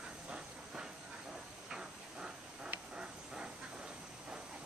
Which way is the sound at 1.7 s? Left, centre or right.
Centre.